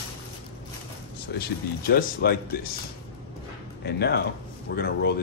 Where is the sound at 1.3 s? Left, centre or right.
Left.